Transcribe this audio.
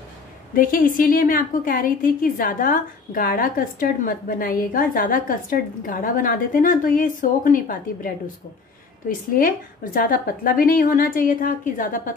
देखिए, इसीलिए मैं आपको कह रही थी कि ज़्यादा गाढ़ा कस्टर्ड मत बनाइएगा। ज़्यादा कस्टर्ड गाढ़ा बना देते ना तो ये सोख नहीं पाती ब्रेड उसको, तो इसलिए। और ज़्यादा पतला भी नहीं होना चाहिए था कि ज़्यादा पतला।